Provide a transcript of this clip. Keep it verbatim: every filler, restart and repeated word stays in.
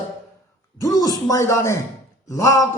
জুলুস ময়দানে লাখ।